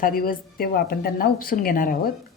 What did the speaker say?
दिवस तेव्हा आपण त्यांना उपसून घेणार आहोत.